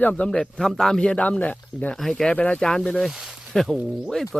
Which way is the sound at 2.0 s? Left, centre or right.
Centre.